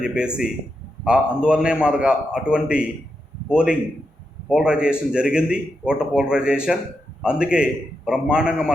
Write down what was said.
చెప్పేసి అందువల్లనే మాదిరిగా అటువంటి పోలరైజేషన్ జరిగింది, ఓట్ల పోలరైజేషన్. అందుకే బ్రహ్మాండంగా.